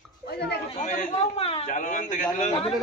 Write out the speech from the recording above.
জ্বালন আনতে গেছিল।